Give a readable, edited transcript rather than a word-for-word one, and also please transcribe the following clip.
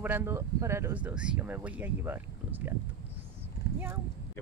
Sobrando para los dos. Yo me voy a llevar los gatos. Miau.